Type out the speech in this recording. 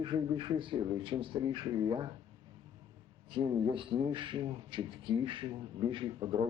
І більшою силою. Чим старіший я, тим ясніші, чіткіші, більші подробиці.